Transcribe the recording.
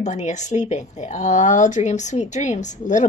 Bunny is sleeping. They all dream sweet dreams. Little